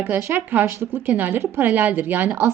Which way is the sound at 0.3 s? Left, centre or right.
Right.